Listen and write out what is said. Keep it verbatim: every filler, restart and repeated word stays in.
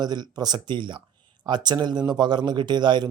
പ്രസക്തിയില്ല. അച്ഛനിൽ നിന്ന് പകർന്നു കിട്ടിയതായിരുന്നു.